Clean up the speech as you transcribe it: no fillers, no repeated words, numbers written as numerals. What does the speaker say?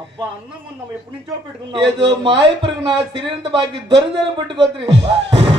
అబ్బా అన్నం అన్నం ఎప్పటి నుంచో పెట్టుకున్నా. ఏదో మాయ పురుగు నా శరీరంతో బాకి దొరదలు పట్టుకోతుంది.